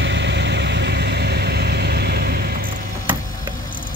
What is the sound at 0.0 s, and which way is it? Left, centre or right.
Vehicle, right.